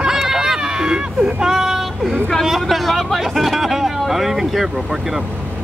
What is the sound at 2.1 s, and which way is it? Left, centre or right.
Speech, centre.